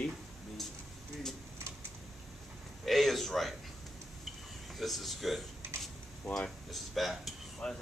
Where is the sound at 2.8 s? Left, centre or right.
Centre.